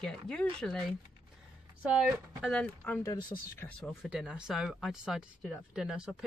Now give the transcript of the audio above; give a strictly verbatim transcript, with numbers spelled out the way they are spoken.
Get usually. So, and then I'm doing a sausage casserole for dinner. So I decided to do that for dinner. So I picked